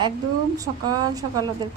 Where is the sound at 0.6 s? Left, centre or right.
Centre.